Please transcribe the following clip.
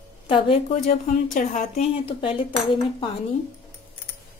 तवे को जब हम चढ़ाते हैं तो पहले तवे में पानी।